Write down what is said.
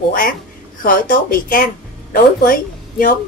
Vụ án, khởi tố bị can đối với nhóm.